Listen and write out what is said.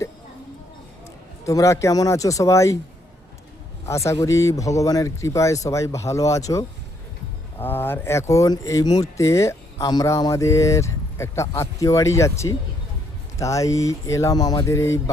তোমরা কেমন আছো সবাই? আশা করি ভগবানের কৃপায় সবাই ভালো আছো। আর এখন এই মুহূর্তে আমরা আমাদের একটা আত্মীয় বাড়ি যাচ্ছি, তাই এলাম আমাদের এই।